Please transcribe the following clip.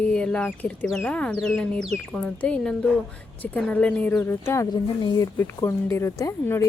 ಎಲ್ಲ ಹಾಕಿರ್ತೀವಲ್ಲ, ಅದರಲ್ಲೇ ನೀರು ಬಿಟ್ಕೊಳುತ್ತೆ. ಇನ್ನೊಂದು ಚಿಕನಲ್ಲೇ ನೀರು ಇರುತ್ತೆ, ಅದರಿಂದ ನೀರು ಬಿಟ್ಕೊಂಡಿರುತ್ತೆ ನೋಡಿ.